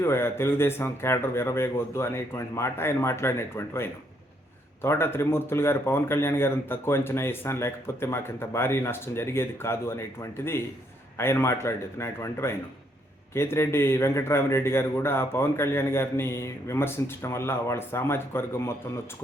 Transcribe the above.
Telugu Desam cadre విరవేగవద్దు అనేటువంటి మాట ఆయన మాట్లాడినటువంటి వైనం. తోట త్రిమూర్తులు గారు పవన్ కళ్యాణ్ గారిని తక్కువ అంచనా ఇస్తాను, లేకపోతే మాకు ఇంత భారీ నష్టం జరిగేది కాదు అనేటువంటిది ఆయన మాట్లాడినటువంటి వైనం. కేతిరెడ్డి వెంకటరామిరెడ్డి గారు కూడా పవన్ కళ్యాణ్ గారిని విమర్శించడం వల్ల వాళ్ళ సామాజిక వర్గం మొత్తం నొచ్చుకుంది.